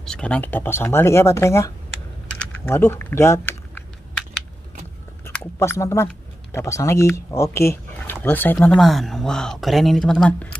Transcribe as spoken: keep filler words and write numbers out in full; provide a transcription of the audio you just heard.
Sekarang kita pasang balik ya baterainya. Waduh, jatuh. Terkupas teman-teman. Kita pasang lagi. Oke, selesai teman-teman. Wow, keren ini teman-teman.